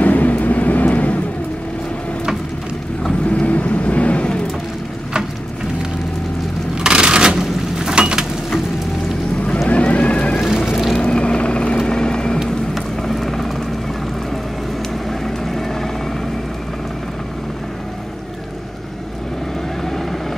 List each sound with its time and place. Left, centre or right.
0.0 s vehicle: left
3.3 s vehicle: left
6.8 s a sound: centre
9.7 s vehicle: left
10.4 s music: centre
11.0 s vehicle: centre
15.0 s vehicle: centre
19.8 s vehicle: centre